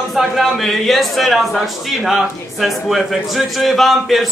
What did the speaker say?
Zagramy jeszcze raz na chrzcinach. Zespół Efekt życzy wam pierwszy.